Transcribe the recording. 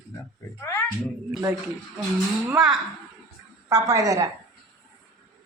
ഉണ്ടാക്കി ഉമ്മ പപ്പായ തരാം.